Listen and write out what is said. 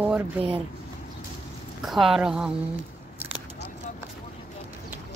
और बेर खा रहा हूँ।